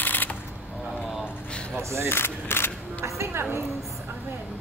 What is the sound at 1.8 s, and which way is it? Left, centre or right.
Speech, right.